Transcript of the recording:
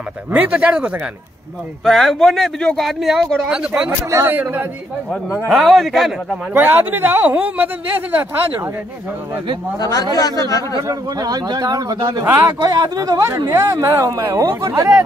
मतलब मैं तो चढ़ को सका नहीं। तो वो नहीं, बीजो को आदमी आओ, कोई आदमी। हाँ, वो दिखा ना। कोई आदमी तो आओ, हूँ मतलब बेस था जरूर। हाँ, कोई आदमी तो बस मैं हूँ।